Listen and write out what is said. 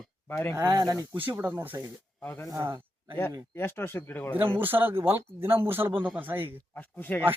ಭಾರಿ. ನನಗೆ ಖುಷಿ ಬಿಡೋದು ನೋಡಿ ಸರ್ ಈಗ. ಹೌದಲ್ರಿ? ಎಷ್ಟು ವರ್ಷದ ಗಿಡಗಳು? ದಿನ 3 ಸಲ ಹೊಲಕ್ ದಿನ 3 ಸಲ ಬಂದು ಹೋಗ್ತಾನ ಸರ್ ಈಗ. ಅಷ್ಟು ಖುಷಿ.